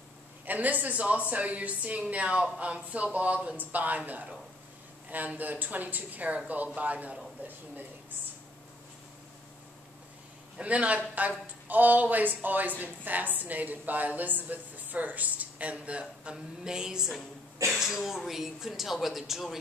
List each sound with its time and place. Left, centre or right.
0.5 s a woman's voice: right
10.6 s speech: right; by 19.6 s centre